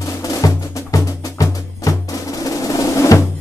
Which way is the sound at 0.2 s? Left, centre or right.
Left.